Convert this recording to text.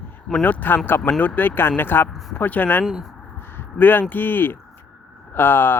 มนุษย์ทำกับมนุษย์ด้วยกันนะครับ เพราะฉะนั้น เรื่องที่